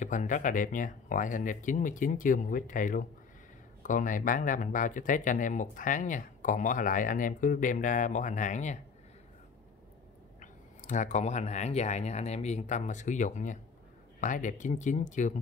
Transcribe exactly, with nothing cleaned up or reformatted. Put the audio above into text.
Chụp hình rất là đẹp nha, ngoại hình đẹp chín mươi chín, chưa một vết trầy luôn. Con này bán ra mình bao cho test cho anh em một tháng nha, còn bảo lại anh em cứ đem ra bảo hành hãng nha. À, còn bảo hành hãng dài nha, anh em yên tâm mà sử dụng nha. Máy đẹp chín mươi chín, chưa.